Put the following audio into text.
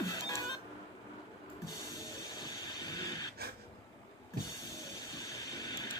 (no speech)